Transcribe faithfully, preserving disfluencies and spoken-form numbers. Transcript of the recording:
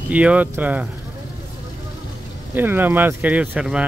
Y otra. Miren nada más, queridos hermanos.